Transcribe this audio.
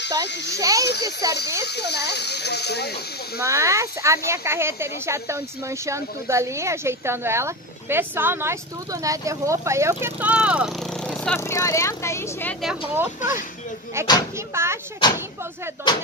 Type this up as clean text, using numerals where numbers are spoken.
Tanque cheio de serviço, né? Mas a minha carreta eles já estão desmanchando tudo ali, ajeitando ela. Pessoal, nós tudo, né, de roupa. Eu que sou friorenta aí, cheia de roupa. É que aqui embaixo, aqui em Pouso Redondo,